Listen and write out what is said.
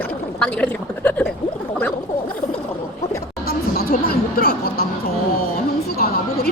많은 얘기를 해드리고. 하면서 나 저 방에 못 들어갈 것 같다면서 형수가 나보고.